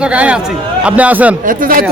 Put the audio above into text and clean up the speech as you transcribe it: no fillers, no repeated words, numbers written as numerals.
আপনি আছেন?